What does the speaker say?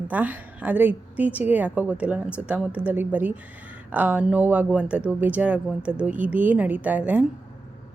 ಅಂತ. ಆದರೆ ಇತ್ತೀಚೆಗೆ ಯಾಕೋ ಗೊತ್ತಿಲ್ಲ, ನನ್ನ ಸುತ್ತಮುತ್ತದಲ್ಲಿ ಬರೀ ನೋವಾಗುವಂಥದ್ದು, ಬೇಜಾರಾಗುವಂಥದ್ದು ಇದೇ ನಡೀತಾ ಇದೆ.